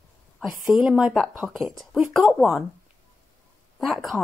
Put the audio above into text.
I feel in my back pocket. We've got one! That can't